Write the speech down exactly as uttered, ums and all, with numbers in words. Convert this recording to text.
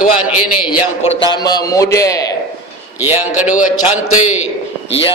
Tuan ini, yang pertama muda, yang kedua cantik, yang